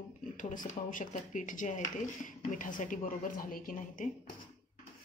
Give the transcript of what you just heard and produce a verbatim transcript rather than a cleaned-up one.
थोडंसं पाहू शकतात पीठ जे आहे ते मिठासाठी बरोबर झाले की नाही ते.